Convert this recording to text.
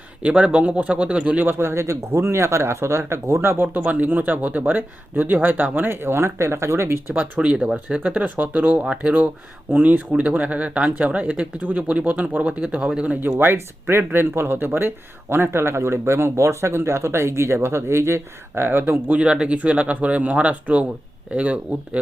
এবারে বঙ্গোপসাগর থেকে জলীয় বাষ্প দেখা যায় যে ঘূর্ণি আকারে আসে, অর্থাৎ একটা ঘূর্ণাবর্ত বা নিম্নচাপ হতে পারে। যদি হয় তার মানে অনেকটা এলাকা জুড়ে বৃষ্টিপাত ছড়িয়ে যেতে পারে। সেক্ষেত্রে 17, 18, 19, 20 দেখুন এক এক টানছে আমরা, এতে কিছু কিছু পরিবর্তন পরবর্তী ক্ষেত্রে হবে। দেখুন এই যে wide spread rainfall হতে পারে অনেকটা এলাকা জুড়ে এবং বর্ষা কিন্তু এতটা এগিয়ে যাবে, অর্থাৎ এই যে একদম গুজরাটে কিছু এলাকা সরে মহারাষ্ট্র,